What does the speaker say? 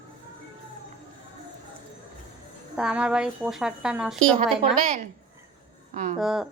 তো আমার বাড়ির প্রসাদটা নষ্ট হয় না। তো।